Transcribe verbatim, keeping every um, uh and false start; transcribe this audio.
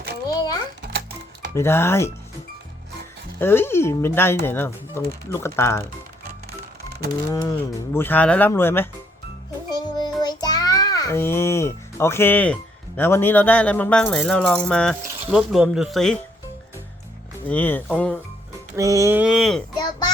อย่างนี้นะ ไม่ได้ เอ้ยไม่ได้ที่ไหนนะตรงลูกกระตา อืมบูชาแล้วร่ำรวยไหม เฮงๆรวยๆจ้า นี่โอเค แล้ววันนี้เราได้อะไรมาบ้างไหนเราลองมารวบรวมดูสินี่องค์นี่ เดี๋ยวไป